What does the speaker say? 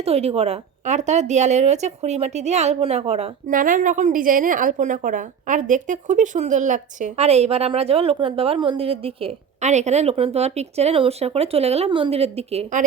তৈরি করা। আর তার দেয়ালে রয়েছে খড়িমাটি দিয়ে আলপনা করা, নানান রকম ডিজাইনের আলপনা করা, আর দেখতে খুবই সুন্দর লাগছে। আর এইবার আমরা যাবো লোকনাথ বাবার মন্দিরের দিকে। আর এখানে লোকনাথ বাবার পিকচারে নমস্কার করে চলে গেলাম মন্দিরের দিকে। আর।